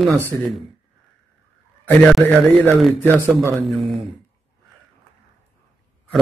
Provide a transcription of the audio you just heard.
അസ്ലിൽ, അതിന്റെ ഇടയിൽ അവർ വ്യത്യാസം പറഞ്ഞു.